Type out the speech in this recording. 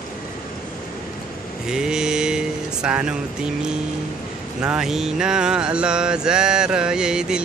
हे सानो तिमी नहिन लजार यही दिल।